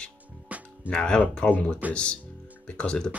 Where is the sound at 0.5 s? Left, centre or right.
Right.